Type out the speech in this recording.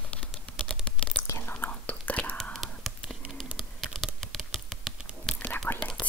Che non ho tutta la collezione.